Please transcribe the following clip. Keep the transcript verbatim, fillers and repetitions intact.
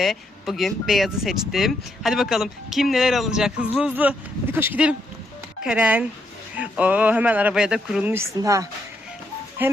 Bugün beyazı seçtim. Hadi bakalım kim neler alacak, hızlı hızlı. Hadi koş gidelim. Karen. Oo, hemen arabaya da kurulmuşsun ha.